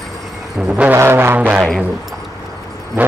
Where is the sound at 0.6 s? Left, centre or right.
Centre.